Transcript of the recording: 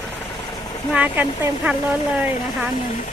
มากันเต็มคันรถเลยนะคะหนึ่ง